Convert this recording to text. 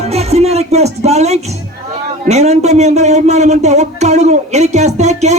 చిన్న request darlings, నేనంటే మీ అందరి అభిమానం ఉంటే ఒక్క అడుగు ఎరికేస్తే కేక్.